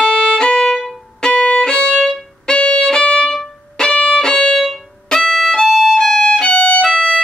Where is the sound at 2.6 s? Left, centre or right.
Left.